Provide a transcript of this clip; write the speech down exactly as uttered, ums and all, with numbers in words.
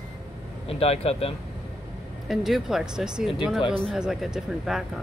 And die cut them. And duplex. I see And duplex. one of them has like a different back on.